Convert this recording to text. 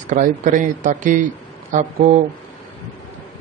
Subscribe करें ताकि आपको।